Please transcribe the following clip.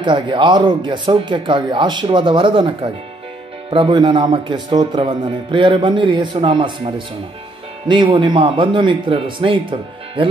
ಆರೋಗ್ಯ ಸೌಖ್ಯಕ್ಕಾಗಿ, ಆಶೀರ್ವಾದ ವರದಾನಕ್ಕಾಗಿ ಪ್ರಭುವಿನ ನಾಮಕ್ಕೆ ಸ್ತೋತ್ರ ವಂದನೆ. ಪ್ರಿಯರೇ, ಬನ್ನಿರಿ, ಯೇಸು ನಾಮ ಸ್ಮರಿಸೋಣ. ನೀವು ನಿಮ್ಮ ಬಂಧು ಮಿತ್ರರು, ಸ್ನೇಹಿತರು.